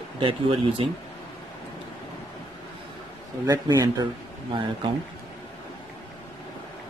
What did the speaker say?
that you are using. So let me enter my account.